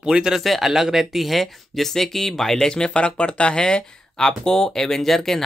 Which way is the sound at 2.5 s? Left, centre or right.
Left.